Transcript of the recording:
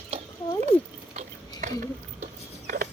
คน